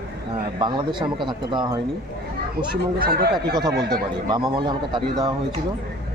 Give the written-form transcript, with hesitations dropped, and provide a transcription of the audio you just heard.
বাংলাদেশে আমাকে থাকতে দেওয়া হয়নি। পশ্চিমবঙ্গ সম্পর্কে একই কথা বলতে পারি, বাম আমলে আমাকে তাড়িয়ে দেওয়া হয়েছিল।